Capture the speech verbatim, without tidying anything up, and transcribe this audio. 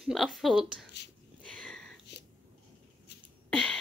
Muffled.